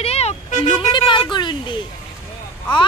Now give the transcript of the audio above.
Lumbini park కూడా ఉంది.